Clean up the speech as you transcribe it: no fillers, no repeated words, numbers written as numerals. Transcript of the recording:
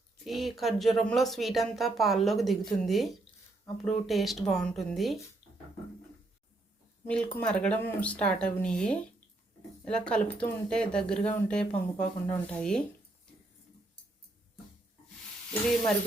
ఈ ఖర్జూరంలో స్వీట్ అంతా పాల్లోకి దిగుతుంది, అప్పుడు టేస్ట్ బాగుంటుంది. Milk మరగడం start అవునాయి. ఇలా కలుపుతూ ఉంటే దగ్గరగా ఉంటే పొంగిపోకుండా ఉంటాయి. ఇవి మరుగు.